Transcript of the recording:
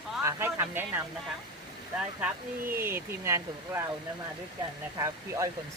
ให้คำแนะนำนะคะ ได้ครับนี่ทีมงานของเรานะมาด้วยกันนะครับพี่อ้อยคน